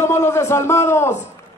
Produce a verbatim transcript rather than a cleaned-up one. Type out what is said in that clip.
Somos los Desalmados.